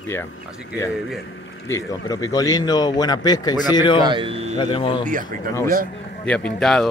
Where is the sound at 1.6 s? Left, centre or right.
Centre.